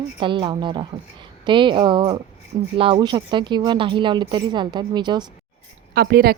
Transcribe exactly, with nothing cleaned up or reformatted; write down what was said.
त्याला लावणार आहोत. ते लावू शकता किंवा नाही लावले तरी चालतात. मी जस्ट आपली राखी.